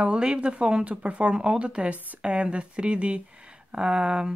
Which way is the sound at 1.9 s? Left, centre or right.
Right.